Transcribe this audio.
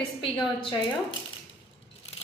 క్రిస్పీగా వచ్చాయో.